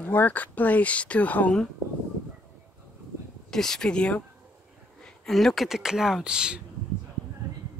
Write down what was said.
Workplace to home, this video, and look at the clouds.